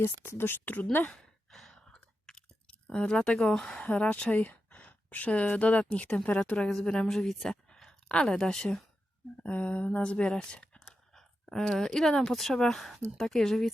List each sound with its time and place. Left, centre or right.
0.0 s a woman's voice: left
1.1 s sigh: centre
2.8 s speech: centre
3.8 s a woman's voice: left
6.7 s speech: centre
9.4 s a woman's voice: left; by 13.7 s centre